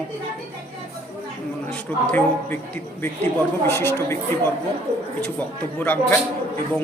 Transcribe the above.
শ্রদ্ধেয় ব্যক্তিবর্গ, বিশিষ্ট ব্যক্তিবর্গ কিছু বক্তব্য রাখবেন এবং।